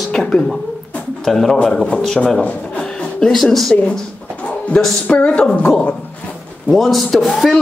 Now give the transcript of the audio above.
Kept him up. Ten rower go podtrzymywał. Listen, saints, the Spirit of God wants to fill